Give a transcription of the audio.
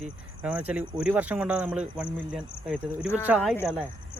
കാരണം വെച്ചാൽ ഒരു വർഷം കൊണ്ടാണ് നമ്മൾ 1 മില്യൺ കഴിച്ചത്. ഒരു വർഷം ആയില്ല അല്ലേ?